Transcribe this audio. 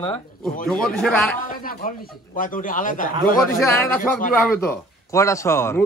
জগদীশের আলাদা শখ দিবা হবে তো। কয়টা শহর?